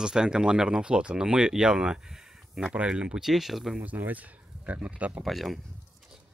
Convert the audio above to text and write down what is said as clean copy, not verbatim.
Стоянка маломерного флота. Но мы явно на правильном пути. Сейчас будем узнавать, как мы туда попадем.